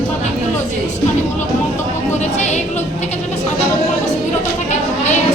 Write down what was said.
এগুলো যে উস্কানিমূলক মন্তব্য করেছে, এগুলো থেকে যেন সাধারণ মানুষ বিরত থাকে, এই।